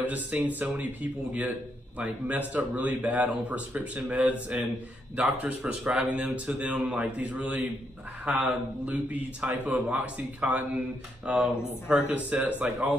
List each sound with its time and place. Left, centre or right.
0.0 s speech: right
2.0 s speech: right